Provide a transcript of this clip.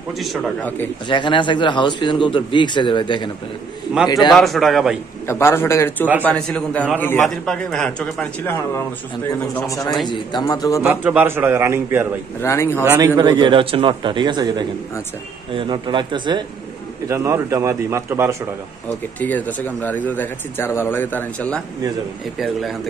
2500 টাকা। ওকে, আচ্ছা এখানে আছে একজোড়া হাউস পিজন কবুতর, বিগ সাইজের ভাই, দেখেন আপনারা। মাত্র 1200 টাকা ভাই। এটা 1200 টাকা। এর চোখে পানি ছিল কিন্তু এখন ক্লিয়ার। মাটির পাকে, হ্যাঁ চোখে পানি ছিল, এখন আল্লাহর রহমতে সুস্থ হয়ে গেছে, কোনো সমস্যা নাই। জি, দাম মাত্র কত? মাত্র 1200 টাকা, রানিং পেয়ার ভাই। Running house running pair, এটা হচ্ছে নটটা, ঠিক আছে, এই দেখেন। আচ্ছা, এই নটটা রাখতেছে, এটা নর, এটা মাদি, মাত্র 1200 টাকা। ওকে ঠিক আছে দর্শক, আমরা আরেকজোড়া দেখাচ্ছি, যার ভালো লাগে তারা ইনশাআল্লাহ নিয়ে যাবেন এই পেয়ারগুলো এখান থেকে।